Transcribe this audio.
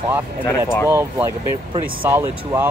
And then at 12, like a bit pretty solid 2 hours.